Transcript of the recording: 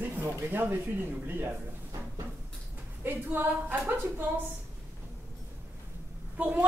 N'ont rien vécu d'inoubliable. Et toi, à quoi tu penses? Pour moi,